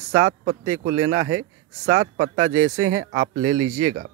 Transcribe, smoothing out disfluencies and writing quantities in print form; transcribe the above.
7 पत्ते को लेना है। 7 पत्ता जैसे हैं आप ले लीजिएगा।